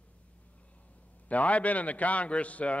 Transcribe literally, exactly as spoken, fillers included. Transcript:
Now, I've been in the Congress uh,